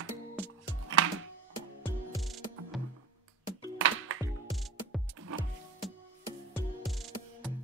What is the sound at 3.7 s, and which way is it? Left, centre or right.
Music, right.